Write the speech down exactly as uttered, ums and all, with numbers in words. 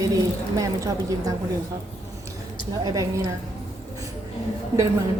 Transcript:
ดีแม่มันชอบไปยืมตังค์คนอื่นเขา แล้วไอ้แบงค์นี่นะ เดินมา